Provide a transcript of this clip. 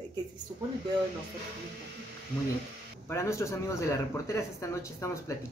Que supone el cuidado de nosotros mismos. Muy bien. Para nuestros amigos de las reporteras, esta noche estamos platicando.